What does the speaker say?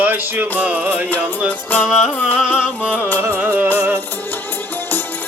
Başıma yalnız kalamam.